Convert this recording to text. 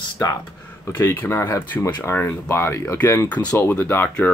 Stop. Okay, you cannot have too much iron in the body. Again, consult with a doctor.